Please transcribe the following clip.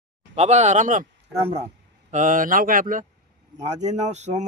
बाबा राम राम. राम राम. नाव काय आपलं? माझे नाव सोमा.